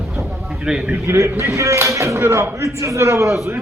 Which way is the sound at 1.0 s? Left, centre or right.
Right.